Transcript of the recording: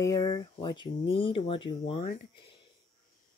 What you need, what you want.